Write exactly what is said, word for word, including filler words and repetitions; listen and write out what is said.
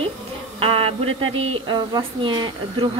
A bude tady vlastně druhá.